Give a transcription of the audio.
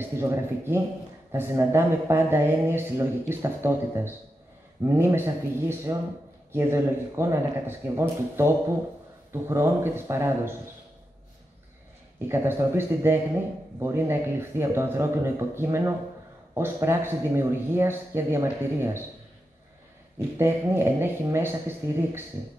Στη ζωγραφική θα συναντάμε πάντα έννοιες συλλογικής ταυτότητας, μνήμες αφηγήσεων και ιδεολογικών ανακατασκευών του τόπου, του χρόνου και της παράδοσης. Η καταστροφή στην τέχνη μπορεί να εκληφθεί από το ανθρώπινο υποκείμενο ως πράξη δημιουργίας και διαμαρτυρίας. Η τέχνη ενέχει μέσα της τη ρήξη.